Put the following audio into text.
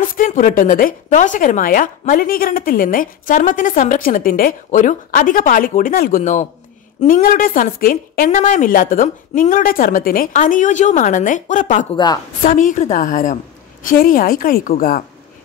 Sunscreen പുരട്ടുന്നത് ദോഷകരമായ മലിനീകരണത്തിൽ നിന്ന് ചർമ്മത്തിന് സംരക്ഷണത്തിന്റെ ഒരു അധിക പാളി കൂടി നൽകുന്നു. നിങ്ങളുടെ സൺസ്ക്രീൻ എണ്ണമയമില്ലാത്തതും നിങ്ങളുടെ ചർമ്മത്തിന് അനുയോജ്യവുമാണെന്ന് ഉറപ്പാക്കുക. സമീകൃതാഹാരം ശരിയായി കഴിക്കുക.